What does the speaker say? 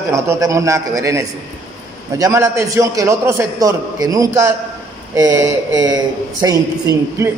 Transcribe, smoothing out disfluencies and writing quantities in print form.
Que nosotros no tenemos nada que ver en eso. Nos llama la atención que el otro sector que nunca se